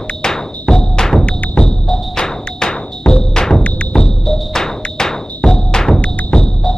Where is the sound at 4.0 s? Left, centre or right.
Centre.